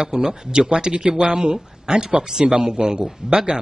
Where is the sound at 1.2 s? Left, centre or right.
Right.